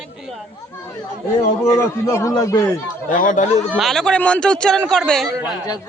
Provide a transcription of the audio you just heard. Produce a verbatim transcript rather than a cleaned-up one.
এই অল্প তিনবার ফুল লাগবে। ভালো করে মন্ত্র উচ্চারণ করবে।